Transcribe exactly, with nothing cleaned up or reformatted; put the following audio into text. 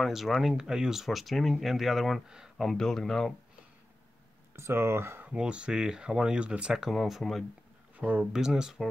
One is running, I use for streaming, and the other one I'm building now. So we'll see. I wanna use the second one for my for business, for.